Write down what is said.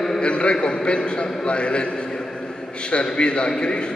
En recompensa la herencia. Servid a Cristo.